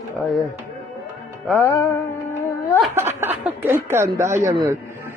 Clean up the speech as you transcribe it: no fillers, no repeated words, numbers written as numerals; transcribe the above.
Ay, ay. ¡Ah! ¡Qué candaya, amigos!